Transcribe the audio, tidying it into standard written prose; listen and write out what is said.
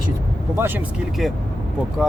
Побачимо, скільки поки.